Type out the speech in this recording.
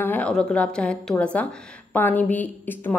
है और अगर आप चाहें तो थोड़ा सा पानी भी इस्तेमाल।